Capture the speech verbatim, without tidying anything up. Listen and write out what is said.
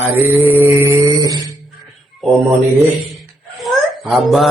আরে ও মনি রে আব্বা।